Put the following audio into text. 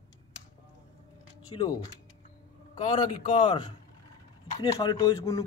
चलो कार आ गई, कार। इतने सारे टॉयज गुन्नू।